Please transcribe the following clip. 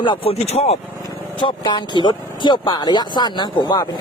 ำหรับคนที่ชอบการขี่รถเที่ยวป่าระยะสั้นนะ ผมว่าเป็น